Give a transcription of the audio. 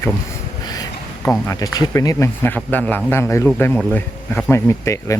ชม กล้องอาจจะชิดไปนิดนึงนะครับ ด้านหลังด้านอะไรรูปได้หมดเลยนะครับ ไม่มีเตะเลย